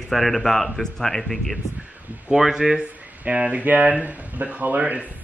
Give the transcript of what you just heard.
Excited about this plant. I think it's gorgeous, and again, the color is